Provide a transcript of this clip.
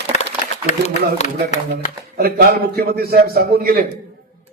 तर ते मला झोपड्या काढणार नाही. अरे, काल मुख्यमंत्री साहेब सांगून गेले.